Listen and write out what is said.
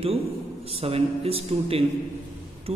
Into 7 is 210.